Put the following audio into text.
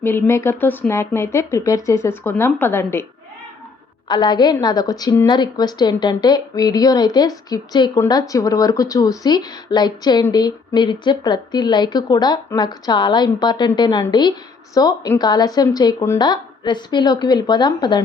Mill మేకర్తో స్నాక్ని అయితే prepare చేసేసుకుందాం పదండి. అలాగే నాదొక చిన్న రిక్వెస్ట్ ఏంటంటే వీడియోనైతే స్కిప్ చేయకుండా చివరి వరకు చూసి లైక్ చేయండి. మీరు ఇచ్చే ప్రతి లైక్ కూడా నాకు చాలా ఇంపార్టెంటేనండి. సో ఇంకా ఆలస్యం చేయకుండా రెసిపీలోకి వెళ్ళిపోదాం పదండి.